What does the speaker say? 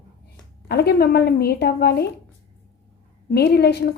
అలాగే మిమ్మల్ని మీట్ అవ్వాలి, మీ రిలేషన్.